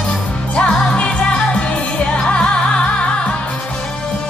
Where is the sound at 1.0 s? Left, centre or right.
Left.